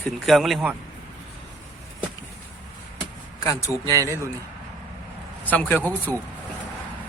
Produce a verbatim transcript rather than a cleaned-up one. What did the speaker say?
ขึ้นเครื่องมันเลยฮ้อน การสูบใหญ่เลยรุ่นนี้ ซ้ำเครื่องหกสูบ